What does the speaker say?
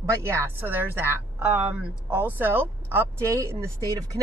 But yeah, so there's that. Also, update in the state of Connecticut.